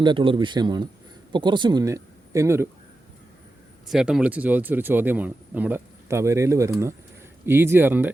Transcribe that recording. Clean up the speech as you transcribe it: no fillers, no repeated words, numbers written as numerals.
ആയിട്ടുള്ളൊരു വിഷയമാണ്. ഇപ്പോൾ കുറച്ച് മുന്നേ എന്നൊരു ചേട്ടൻ വിളിച്ച് ചോദിച്ചൊരു ചോദ്യമാണ്, നമ്മുടെ ടവേരയിൽ വരുന്ന EGRന്റെ